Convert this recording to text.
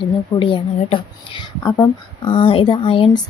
കൂടിയാണ് കേട്ടോ. അപ്പം ഇത് അയൺ.